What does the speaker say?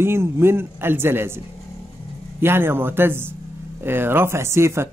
من الزلازل. يعني يا معتز رافع سيفك.